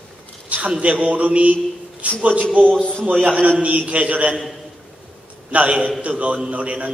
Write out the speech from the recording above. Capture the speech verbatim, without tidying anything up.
참되고 오름이 죽어지고 숨어야 하는 이 계절엔 나의 뜨거운 노래는.